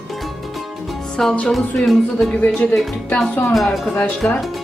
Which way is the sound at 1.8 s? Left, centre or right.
Centre.